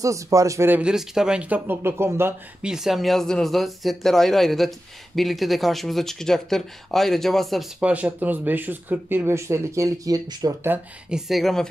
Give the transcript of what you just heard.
Nasıl sipariş verebiliriz? Kitabenkitap.com'dan Bilsem yazdığınızda setler ayrı ayrı da birlikte de karşımıza çıkacaktır. Ayrıca WhatsApp sipariş hattımız 541 552 52 74'ten, Instagram ve